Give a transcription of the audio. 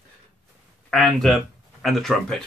And the trumpet.